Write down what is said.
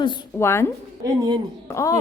One? Any. Oh.